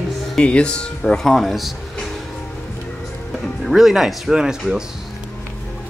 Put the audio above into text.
These are Ohanas. Really nice wheels.